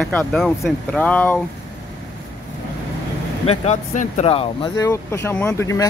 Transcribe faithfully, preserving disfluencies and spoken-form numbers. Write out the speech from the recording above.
Mercadão Central. Mercado Central, mas eu tô chamando de mercado.